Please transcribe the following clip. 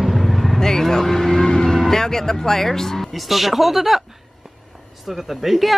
There you go. Now get the pliers. You still got hold it up. Still got the bait.